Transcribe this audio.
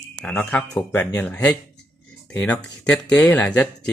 là nó khắc phục gần như là hết. Thì nó thiết kế là rất.